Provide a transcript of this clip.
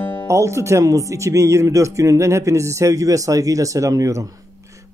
6 Temmuz 2024 gününden hepinizi sevgi ve saygıyla selamlıyorum.